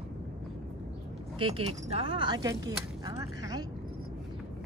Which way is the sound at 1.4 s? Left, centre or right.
Right.